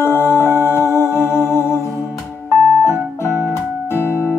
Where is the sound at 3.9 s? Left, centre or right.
Left.